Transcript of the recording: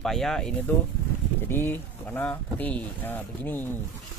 Supaya ini tuh jadi warna putih. Nah, begini.